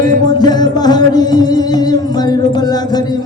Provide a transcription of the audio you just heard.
મોજે બહાડી મારી રૂપલા ખરી.